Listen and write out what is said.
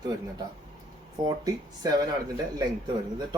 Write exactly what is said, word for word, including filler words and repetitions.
വരുന്നത് കേട്ടോ. Forty seven ആണ് ഇതിന്റെ ലെങ്ത് വരുന്നത്.